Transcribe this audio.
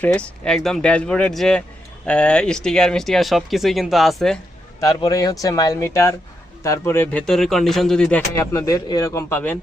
Fresh একদম। ড্যাশবোর্ডের যে sticker মিস্টিকার সব কিছুই কিন্তু আছে। তারপরে হচ্ছে মাইল মিটার। তারপরে ভেতরের কন্ডিশন যদি দেখাই আপনাদের, এরকম পাবেন।